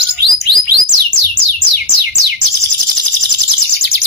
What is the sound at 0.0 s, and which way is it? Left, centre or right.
Bird, right.